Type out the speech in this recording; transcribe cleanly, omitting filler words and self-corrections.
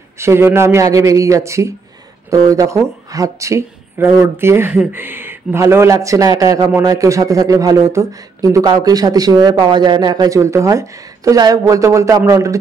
সেজন্য আমি আগে বেরিয়ে যাচ্ছি। তো দেখো হাঁটছি রোড দিয়ে, ভালোও লাগছে না একা একা, মনে হয় কেউ সাথে থাকলে ভালো হতো, কিন্তু কাউকেই সাথে সেভাবে পাওয়া যায় না, একাই চলতে হয়। তো যাই হোক, বলতে বলতে আমরা অলরেডি